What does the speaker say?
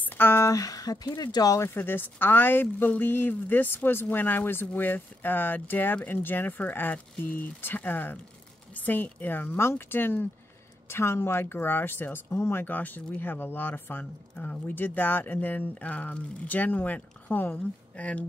I paid $1 for this. I believe this was when I was with Deb and Jennifer at the Moncton Townwide Garage Sales. Oh my gosh, did we have a lot of fun. We did that, and then Jen went home, and